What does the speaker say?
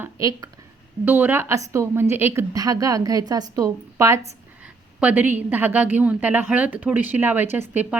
एक दोरा असतो, म्हणजे एक धागा घ्यायचा असतो. 5 पदरी धागा घेऊन त्याला हळद थोडीशी लावायची असते.